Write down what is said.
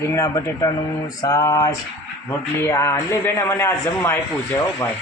રીંગણા બટેટાનું છાશ, રોટલી. આ અંજલિબેને મને આ જમવા આપ્યું છે હો ભાઈ.